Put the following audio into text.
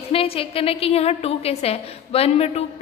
देखना है, चेक करना है कि यहाँ 2 कैसा है, 1 में 2।